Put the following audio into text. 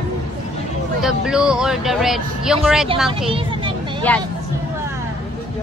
The blue or the red. Yung red monkey. Yan.